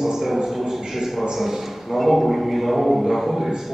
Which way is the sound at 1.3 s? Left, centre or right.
Centre.